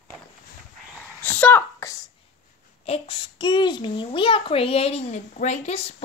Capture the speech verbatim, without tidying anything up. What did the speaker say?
Socks! Excuse me, we are creating the greatest